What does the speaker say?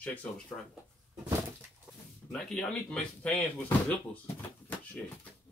Checks over stripe. Nike, y'all need to make some pants with some zippers. Shit.